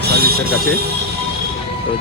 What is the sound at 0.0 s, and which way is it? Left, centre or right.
Music, right.